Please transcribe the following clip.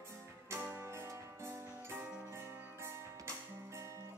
(no speech)